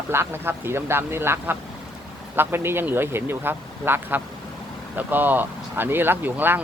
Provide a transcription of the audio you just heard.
ลักนะครับ สีดำๆนี่ลักครับ ลักเป็นนี้ยังเหลือเห็นอยู่ครับลักครับ แล้วก็อันนี้ลักอยู่ข้างล่าง